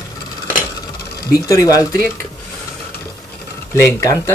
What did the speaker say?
Victory Valtryek le encanta.